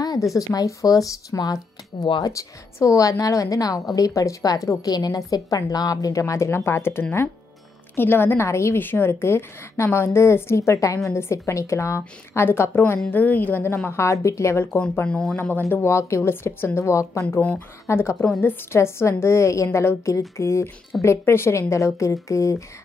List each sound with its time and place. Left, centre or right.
0.0 s a woman's voice: left
13.8 s a woman's voice: left
15.0 s speech: centre
15.7 s a woman's voice: left